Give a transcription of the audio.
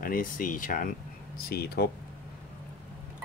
อันนี้4ชั้น4ทบ